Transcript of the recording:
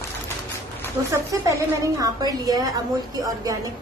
तो सबसे पहले मैंने यहाँ पर लिया है अमूल की ऑर्गेनिक।